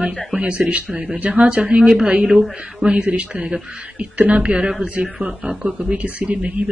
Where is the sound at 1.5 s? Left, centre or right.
Centre.